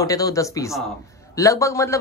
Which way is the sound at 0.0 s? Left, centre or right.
Centre.